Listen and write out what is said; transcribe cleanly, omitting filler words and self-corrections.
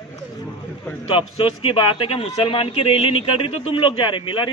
तो अफसोस की बात है कि मुसलमान की रैली निकल रही तो तुम लोग जा रहे। मिला।